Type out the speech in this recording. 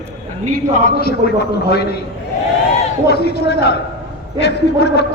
নীতি আদর্শ পরিবর্তন হয়নি। ওসি চলে যায়, এসপি পরিবর্তন।